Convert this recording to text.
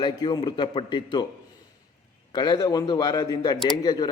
ಬಾಲಕಿಯೂ ಮೃತಪಟ್ಟಿತ್ತು. ಕಳೆದ ಒಂದು ವಾರದಿಂದ ಡೆಂಘೀ ಜ್ವರ.